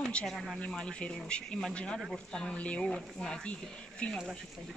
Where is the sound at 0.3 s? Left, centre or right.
Centre.